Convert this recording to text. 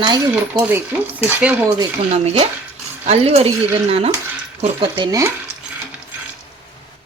ಚೆನ್ನಾಗಿ ಹುರ್ಕೋಬೇಕು, ಸಿಪ್ಪೆ ಹೋಗಬೇಕು ನಮಗೆ. ಅಲ್ಲಿವರೆಗೆ ಇದನ್ನು ನಾನು ಹುರ್ಕೋತೇನೆ.